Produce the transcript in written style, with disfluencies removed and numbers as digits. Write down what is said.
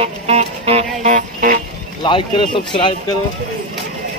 Like करो, subscribe करो।